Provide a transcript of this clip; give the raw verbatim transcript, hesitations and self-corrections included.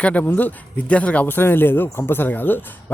కంటే ముందు విద్యాశాఖ అవసరమే లేదు, కంపల్సరీ కాదు.